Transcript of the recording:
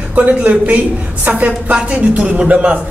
Connaître leur pays, ça fait partie du tourisme de masse.